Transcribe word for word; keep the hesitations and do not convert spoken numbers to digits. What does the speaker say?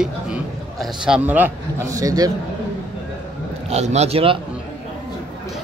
السمرة، السدر، المجرى.